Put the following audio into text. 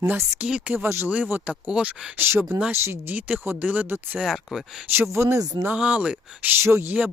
Наскільки важливо також, щоб наші діти ходили до церкви, щоб вони знали, що є.